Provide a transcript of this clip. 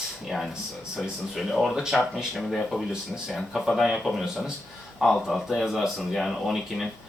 Yani sayısını söyle. Orada çarpma işlemi de yapabilirsiniz. Yani kafadan yapamıyorsanız alt alta yazarsınız. Yani 12'nin